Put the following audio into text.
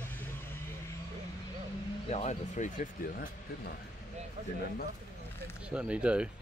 Yeah, I had a 350 of that, didn't I? Do you remember? Certainly do.